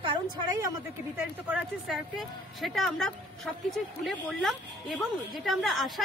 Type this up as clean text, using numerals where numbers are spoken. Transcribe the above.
কারণ ছাড়াই আমাদেরকে বিতাড়িত করা হচ্ছে স্যারকে, সেটা আমরা সবকিছু খুলে বললাম এবং যেটা আমরা আশা।